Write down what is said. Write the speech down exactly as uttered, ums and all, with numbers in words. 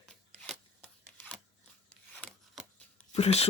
Прошу.